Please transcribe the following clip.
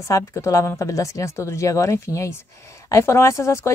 sabe? Porque eu tô lavando o cabelo das crianças todo dia agora, enfim, é isso. Aí foram essas as coisas.